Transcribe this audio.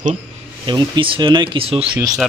এবং পিছনে কিছু ফিউচার।